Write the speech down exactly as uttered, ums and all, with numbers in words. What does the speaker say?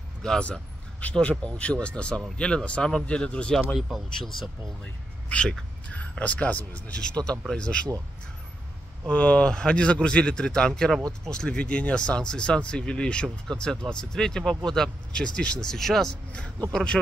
газа. Что же получилось на самом деле? На самом деле, друзья мои, получился полный пшик. Рассказываю, значит, что там произошло. Они загрузили три танкера вот после введения санкций. Санкции ввели еще в конце двадцать третьего года, частично сейчас. Ну, короче,